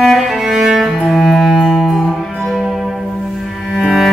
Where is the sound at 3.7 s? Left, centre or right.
Centre.